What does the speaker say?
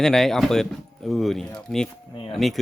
จังไดเอาเปิดเออนี่ นี่ อันนี้คือ